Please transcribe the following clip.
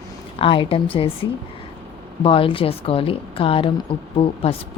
ఆ ఐటమ్స్ వేసి బాయిల్ చేసుకోవాలి. కారం, ఉప్పు, పసుపు.